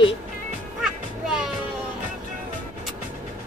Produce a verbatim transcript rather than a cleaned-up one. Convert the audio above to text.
Parkway.